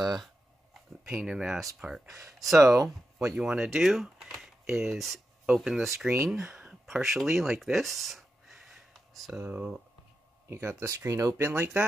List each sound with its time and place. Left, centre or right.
0.0 s speech: centre
6.2 s a sound: centre
9.4 s speech: right
10.5 s speech: right